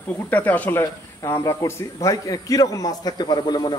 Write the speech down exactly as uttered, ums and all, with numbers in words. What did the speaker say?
পুকুরটাতে আসলে আমরা করছি। ভাই, কি রকম মাছ থাকতে পারে বলে মনে